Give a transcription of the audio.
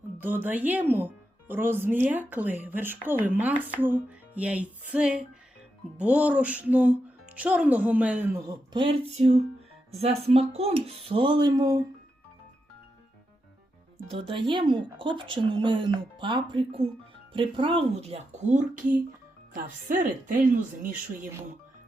Додаємо розм'якле вершкове масло, яйце, борошно, чорного меленого перцю, за смаком солимо. Додаємо копчену мелену паприку, приправу для курки та все ретельно змішуємо.